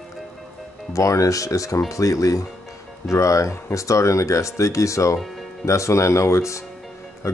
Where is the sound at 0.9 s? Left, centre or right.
Left.